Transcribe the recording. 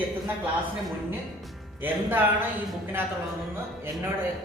എത്തുന്ന ക്ലാസ്സിന് മുന്നേ എന്താണ് ഈ ബുക്കിനകത്തുള്ളതെന്ന് എന്നോട്.